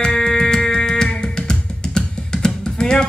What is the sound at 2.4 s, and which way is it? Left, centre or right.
Typing, centre.